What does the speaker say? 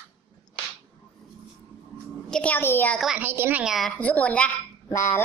Tiếp theo thì các bạn hãy tiến hành rút nguồn ra và.